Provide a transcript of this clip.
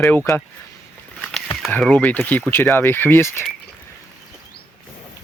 Гривка. Грубий такий кучерявий хвіст.